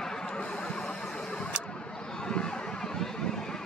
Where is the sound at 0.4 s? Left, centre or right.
Left.